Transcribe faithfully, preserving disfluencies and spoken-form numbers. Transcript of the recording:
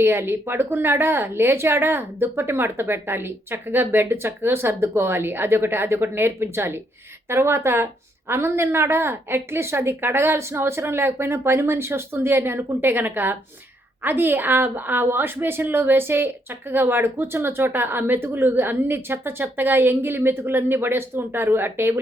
చేయాలి. పడుకున్నాడా, లేచాడా, దుప్పటి మడత పెట్టాలి. చక్కగా బెడ్ చక్కగా సర్దుకోవాలి. అదొకటి అదొకటి నేర్పించాలి. తర్వాత అన్నం తిన్నాడా, అట్లీస్ట్ అది కడగాల్సిన అవసరం లేకపోయినా పని మనిషి వస్తుంది అని అనుకుంటే గనక అది ఆ ఆ వాష్ బేసిన్లో వేసే చక్కగా వాడు కూర్చున్న చోట ఆ మెతుకులు అన్ని చెత్త చెత్తగా ఎంగిలి మెతుకులన్నీ పడేస్తూ ఉంటారు ఆ టేబుల్.